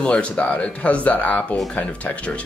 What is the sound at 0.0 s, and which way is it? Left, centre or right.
Speech, left.